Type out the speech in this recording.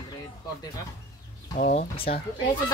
Order ka? Oo, isa.